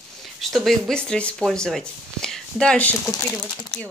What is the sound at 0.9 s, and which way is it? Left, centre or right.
Speech, centre.